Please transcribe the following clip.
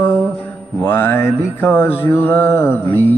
Why? Because you love me.